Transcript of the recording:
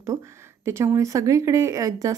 त्याच्यामुळे सगळीकडे.